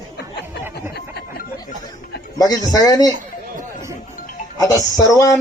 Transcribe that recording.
बाकीचे सगळ्यांनी आता सर्वांना.